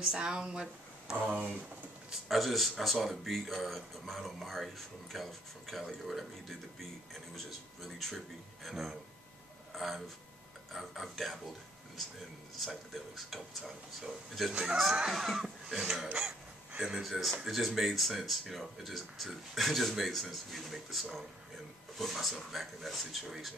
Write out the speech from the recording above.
Sound? What? I saw the beat, Amano Mari from Cali or whatever. He did the beat, and it was just really trippy. And I've dabbled in psychedelics a couple times, so it just made sense. And it just made sense, you know. It just made sense to me to make the song and put myself back in that situation.